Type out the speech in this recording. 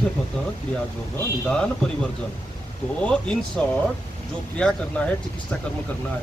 पथ क्रिया योग निदान परिवर्जन। तो इन शॉर्ट जो क्रिया करना है, चिकित्सा कर्म करना।